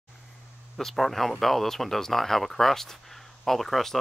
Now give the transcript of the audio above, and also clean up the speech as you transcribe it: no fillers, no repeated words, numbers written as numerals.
The Spartan helmet bell, this one does not have a crest. All the crest